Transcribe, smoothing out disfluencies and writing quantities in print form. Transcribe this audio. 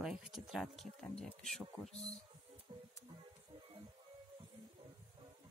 Их в тетрадке, там, где я пишу курс.